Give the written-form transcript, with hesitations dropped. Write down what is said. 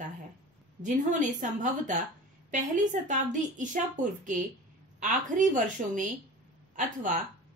है, जिन्होंने संभवतः पहली शताब्दी ईसा पूर्व के आखिरी वर्षों में अथवा।